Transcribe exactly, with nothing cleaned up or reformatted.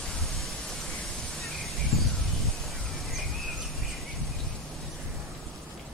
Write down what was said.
(no speech)